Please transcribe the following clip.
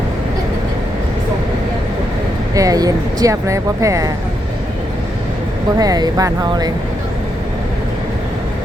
แอร์เย็นเจี๊ยบเลยบ่แพ้บ้านเฮาเลย